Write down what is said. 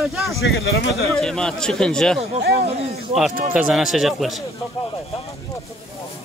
Şu şekilde Ramazan. Cemaat çıkınca artık kazan açacaklar.